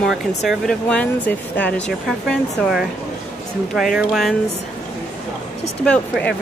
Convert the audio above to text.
More conservative ones if that is your preference, or some brighter ones. Just about for every.